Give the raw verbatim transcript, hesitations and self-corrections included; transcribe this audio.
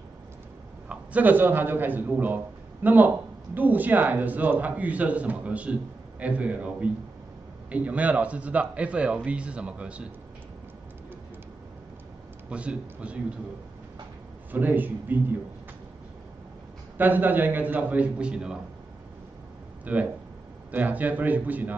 好，这个时候它就开始录喽。那么录下来的时候，它预设是什么格式？F L V。哎，有没有老师知道 F L V 是什么格式？不是，不是 YouTube，Flash Video。但是大家应该知道 Flash 不行了吧？对不对？对啊，现在 Flash 不行了。